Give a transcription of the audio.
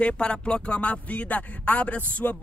Para proclamar vida, abra sua